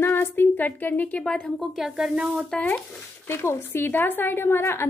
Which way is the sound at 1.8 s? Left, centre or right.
Centre.